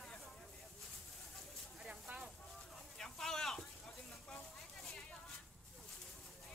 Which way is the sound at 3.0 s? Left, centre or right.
Centre.